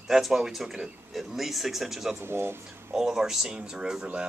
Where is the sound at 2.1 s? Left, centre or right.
Right.